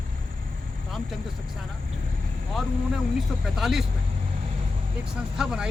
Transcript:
रामचंद्र सक्सेना, और उन्होंने 1945 में एक संस्था बनाई।